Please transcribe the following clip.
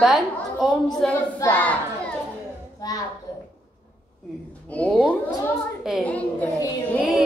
Bent onze Vader. U woont in de